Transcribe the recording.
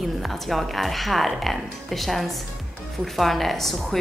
In att jag är här än. Det känns fortfarande så sjukt.